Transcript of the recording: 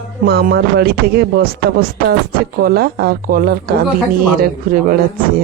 মামার বাড়ি থেকে বস্তা বস্তা আসছে কলা, আর কলার কাঁদি নিয়ে এরা ঘুরে বেড়াচ্ছে।